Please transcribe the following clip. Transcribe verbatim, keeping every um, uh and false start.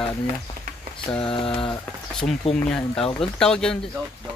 Ano niya, sa sumpong niya, yung tawag. Ano tawag yan?